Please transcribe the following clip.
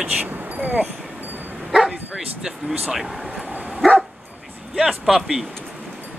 Oh, these very stiff moose hide. Yes, puppy.